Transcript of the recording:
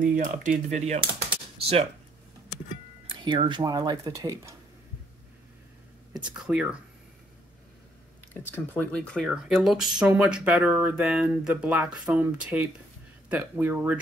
The updated video. So here's why I like the tape. It's clear. It's completely clear. It looks so much better than the black foam tape that we were